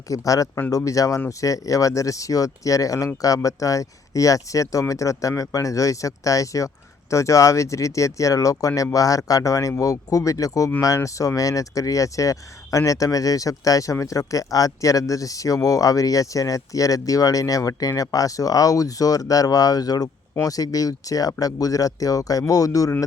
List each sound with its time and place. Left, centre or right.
0.1 s speech: left